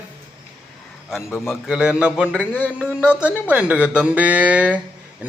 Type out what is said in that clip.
அன்பு மக்கள், என்ன பண்ணுறீங்க? இன்னும் என்ன தண்ணி பண்ணிட்டு இருக்க தம்பி?